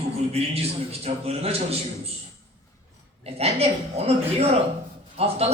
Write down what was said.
İlkokul birinci sınıf kitaplarına çalışıyoruz. Efendim, onu biliyorum. Haftalar.